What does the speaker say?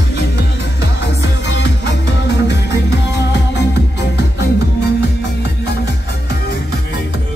(no speech)